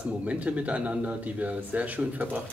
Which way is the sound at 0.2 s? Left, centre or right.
Right.